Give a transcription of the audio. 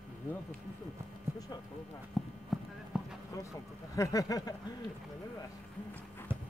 Жената слуша ли? Слуша, какво да правя? То съм тук. Нали знаеш?